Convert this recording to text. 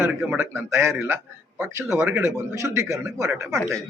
ಮಾಡಕ್ಕೆ ನಾನು ತಯಾರಿಲ್ಲ. ಪಕ್ಷದ ಹೊರಗಡೆ ಬಂದು ಶುದ್ಧೀಕರಣಕ್ಕೆ ಹೋರಾಟ ಮಾಡ್ತಾ ಇದ್ದೀನಿ.